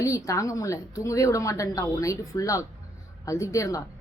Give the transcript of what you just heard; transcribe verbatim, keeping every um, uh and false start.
வலி தாங்க முடியல, தூங்கவே விட மாட்டேன்ட்டான். ஒரு நைட்டு ஃபுல்லாக அழுதுகிட்டே இருந்தா.